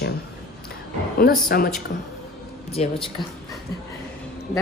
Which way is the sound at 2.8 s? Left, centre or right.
Left.